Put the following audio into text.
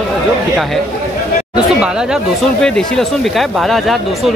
जो बिका है। दोस्तों 12,200 रुपये देशी लहसुन बिका है, 12,200।